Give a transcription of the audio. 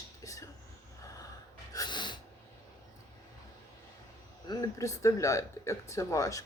Не представляєте, як це важко.